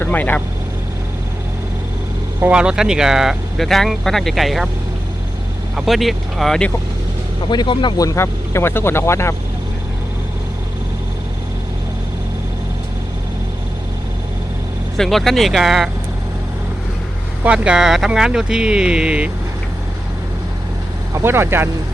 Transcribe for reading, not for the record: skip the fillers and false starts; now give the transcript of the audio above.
ต้นไม้นะครับ เพราะว่ารถคันนี้ก็เดินทางค่อนข้างไกลๆครับ อำเภอนี้ นิคมอำเภอนิคมน้ำวนครับจังหวัดสกลนครนะครับ ซึ่งรถคันนี้ก็ ก่อนก็ทำงานอยู่ที่ อำเภอดอนจันทร์